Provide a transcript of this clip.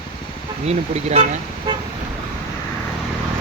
மீன் பிடிக்கிறாங்க.